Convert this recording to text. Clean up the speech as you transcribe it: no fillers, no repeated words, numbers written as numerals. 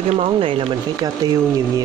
Cái món này là mình phải cho tiêu nhiều nhiều.